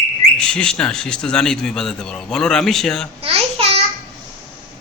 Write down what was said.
শীষ না, শীষ তো জানি তুমি বাজাতে পারো। বলো রামিসা। রামিসা।